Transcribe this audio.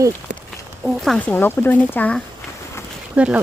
โอ้ฟังเสียงนกไปด้วยนะจ๊ะ เพื่อนเรา